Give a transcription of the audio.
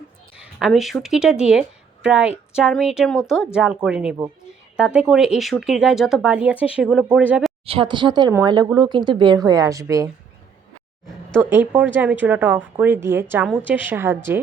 আমি শুটকিটা দিয়ে প্রায় 4 মিনিটের মতো জাল করে নেব। তাতে করে এই শুটকির গায়ে যত বালি আছে সেগুলো পড়ে যাবে, সাথে সাথে ময়লাগুলোও কিন্তু বের হয়ে আসবে। তো এই পর্যায়ে আমি চুলাটা অফ করে দিয়ে চামচের সাহায্যে।